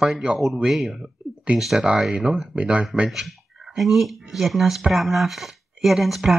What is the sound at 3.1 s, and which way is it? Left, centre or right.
Speech, centre.